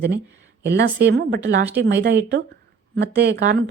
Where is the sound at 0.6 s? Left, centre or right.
Right.